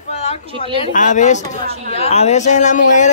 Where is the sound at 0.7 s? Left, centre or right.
Left.